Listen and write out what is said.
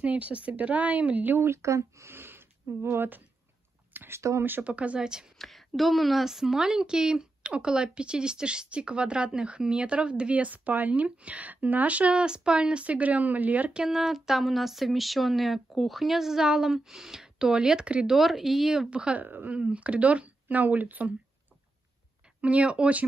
Все собираем, люлька. Вот. Что вам еще показать? Дом у нас маленький, около 56 квадратных метров, две спальни. Наша спальня с Игорем, Леркина. Там у нас совмещенная кухня с залом, туалет, коридор и коридор на улицу. Мне очень